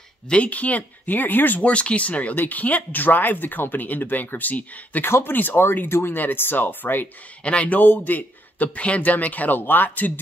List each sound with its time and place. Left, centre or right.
0.3 s speech: left
1.6 s speech: left
5.0 s speech: left
7.4 s speech: left
7.7 s speech: left